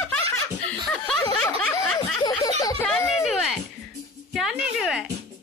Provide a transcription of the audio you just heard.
Shani, do it. Shani, do it.